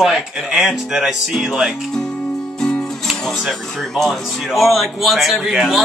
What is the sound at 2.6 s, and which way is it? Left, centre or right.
Speech, centre.